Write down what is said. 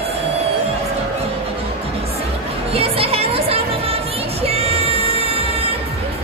Yes, hello sama Mamisha.